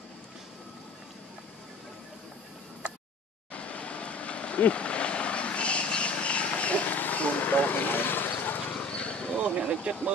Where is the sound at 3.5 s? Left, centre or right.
Left.